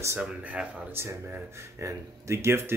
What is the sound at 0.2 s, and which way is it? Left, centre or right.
Speech, centre.